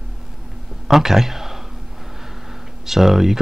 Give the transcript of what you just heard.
Okay. So you